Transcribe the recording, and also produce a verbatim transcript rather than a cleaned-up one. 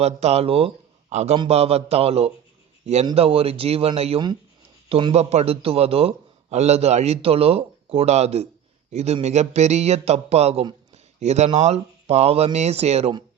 பாவத்தாலோ அகம்பாவத்தாலோ எந்த ஒரு ஜீவனையும் துன்பப்படுத்துவதோ அல்லது அழித்தலோ கூடாது. இது மிகப்பெரிய தப்பாகும். இதனால் பாவமே சேரும்.